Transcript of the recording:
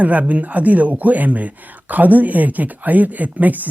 Rabbinin adıyla oku emri kadın erkek ayırt etmeksizin.